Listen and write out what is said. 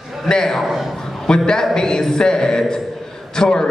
Now, with that being said, Tori.